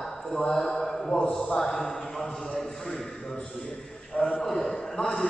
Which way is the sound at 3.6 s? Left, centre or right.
Left.